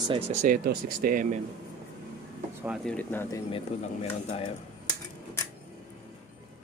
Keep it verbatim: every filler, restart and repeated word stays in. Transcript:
Size kasi ito sixty millimeters. Sukatin ulit natin. Ito lang meron tayo.